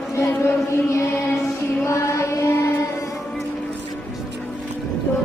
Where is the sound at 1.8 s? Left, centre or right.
Left.